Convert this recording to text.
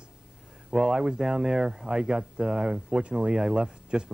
Well, I was down there. I got, unfortunately, I left just